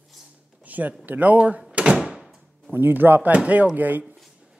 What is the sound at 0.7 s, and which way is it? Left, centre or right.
Speech, right.